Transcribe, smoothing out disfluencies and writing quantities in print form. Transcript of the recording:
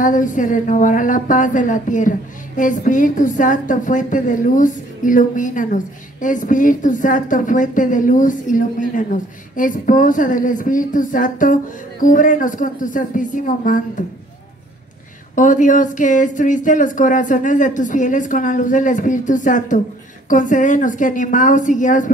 Y se renovará la paz de la tierra. Espíritu Santo, fuente de luz, ilumínanos. Espíritu Santo, fuente de luz, ilumínanos. Esposa del Espíritu Santo, cúbrenos con tu santísimo manto. Oh Dios, que destruiste los corazones de tus fieles con la luz del Espíritu Santo, concédenos que, animados y guiados